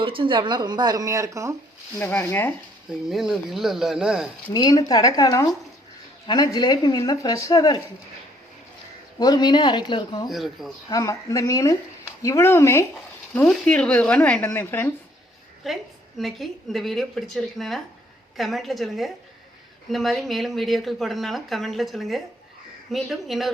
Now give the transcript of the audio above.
பொரிச்சும் சாப்பிடலாம், ரொம்ப அருமையாக இருக்கும். இந்த பாருங்க. இன்னைக்கு மீன் இல்லை இல்லை என்ன? மீன் தடைக்காலம். ஆனால் ஜிலேபி மீன் தான் ஃப்ரெஷ்ஷாக தான் இருக்குது. ஒரு மீனே அரை கிலோ இருக்கும். இருக்கும். ஆமாம், இந்த மீன் இவ்வளவுமே 120 ரூபான்னு வாங்கிட்டு வந்தேன் ஃப்ரெண்ட்ஸ். ஃப்ரெண்ட்ஸ், இன்றைக்கி இந்த வீடியோ பிடிச்சிருக்குன்னா கமெண்ட்டில் சொல்லுங்கள். இந்த மாதிரி மேலும் வீடியோக்கள் போடணுனாலும் கமெண்ட்டில் சொல்லுங்கள். மீண்டும் இன்னொரு.